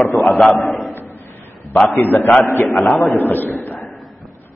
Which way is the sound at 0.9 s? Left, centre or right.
Left.